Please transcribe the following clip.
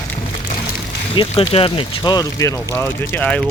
1006 રૂપિયાનો ભાવ થયો છે. આ.